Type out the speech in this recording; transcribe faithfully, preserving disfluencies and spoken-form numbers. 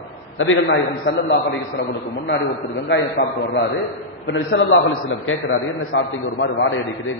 நபிகள் நாயகம் ஸல்லல்லாஹு அலைஹி வஸல்லம் முன்னாடி ஒருத்தர் வெங்காயம் சாப்பிட்டு வர்றாரு. இப்ப நபி ஸல்லல்லாஹு அலைஹி வஸல்லம் கேட்கிறாரு, என்ன சாப்பிட்டீங்க, ஒரு மாதிரி வாடை அடிக்குது.